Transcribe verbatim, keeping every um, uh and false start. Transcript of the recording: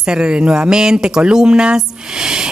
Hacer nuevamente columnas.